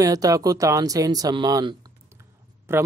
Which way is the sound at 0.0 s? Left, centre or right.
Right.